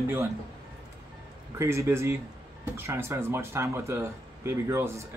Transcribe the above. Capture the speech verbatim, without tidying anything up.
Doing crazy busy, just trying to spend as much time with the baby girls as,